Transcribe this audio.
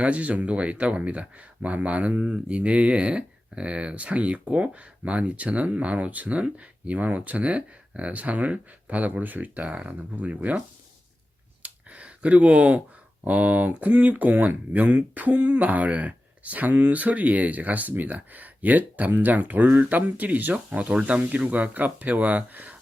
가지 정도가 있다고 합니다. 뭐 한 10,000원 이내에 상이 있고 12,000원, 15,000원, 25,000원에 상을 받아볼 수 있다라는 부분이고요. 그리고 국립공원 명품마을 상서리에 이제 갔습니다. 옛 담장 돌담길이죠. 돌담길과 카페와